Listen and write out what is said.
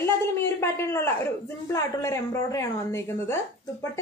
എല്ലാത്തിലും ഈ ഒരു പാറ്റേണിലുള്ള ഒരു സിമ്പിൾ ആയിട്ടുള്ള ഒരു എംബ്രോയിഡറി ആണ് വന്നേക്കുന്നത്. ദുപ്പട്ട.